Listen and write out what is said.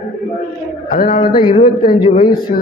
அதனால தான் 25 வயசுல.